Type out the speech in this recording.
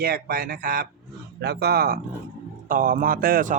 แยกไปนะครับ แล้วก็ ต่อมอเตอร์